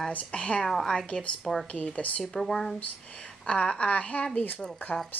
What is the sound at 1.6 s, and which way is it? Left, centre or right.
Speech, left.